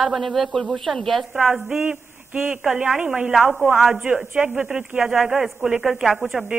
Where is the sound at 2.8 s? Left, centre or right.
Centre.